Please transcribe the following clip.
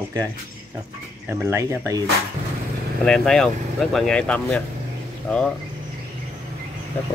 Ok. Để mình lấy cái ti này. Anh em thấy không, rất là ngay tâm nha. Đó. Rất.